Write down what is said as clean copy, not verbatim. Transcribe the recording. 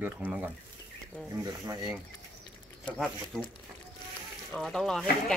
เดือดของมันก่อน ให้มันเดือดขึ้นมาเอง สักพักก็สุก อ๋อ ต้องรอให้พริกแกง